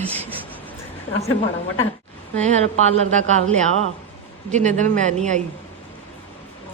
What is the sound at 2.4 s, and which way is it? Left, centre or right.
Speech, right.